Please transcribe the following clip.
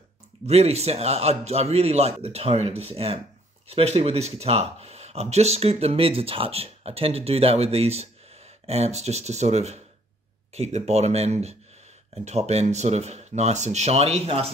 Really, I really like the tone of this amp, especially with this guitar. I've just scooped the mids a touch. I tend to do that with these amps just to sort of keep the bottom end and top end sort of nice and shiny, nice.